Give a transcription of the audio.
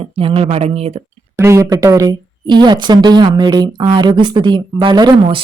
ഞങ്ങൾ മടങ്ങിയത്. പ്രിയപ്പെട്ടവരെ, ഈ അച്ഛന്റെയും അമ്മയുടെയും ആരോഗ്യസ്ഥിതിയും വളരെ മോശം.